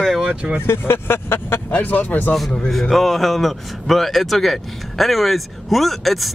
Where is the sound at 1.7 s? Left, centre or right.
Left.